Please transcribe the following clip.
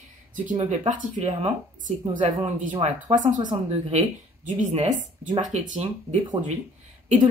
Ce qui me plaît particulièrement, c'est que nous avons une vision à 360 degrés du business, du marketing, des produits et de